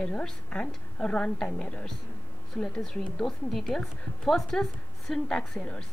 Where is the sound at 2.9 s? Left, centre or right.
Centre.